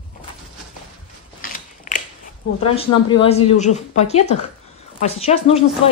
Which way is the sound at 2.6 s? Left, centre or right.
Centre.